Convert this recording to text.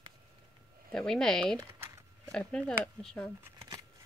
That we made. Open it up and show 'em.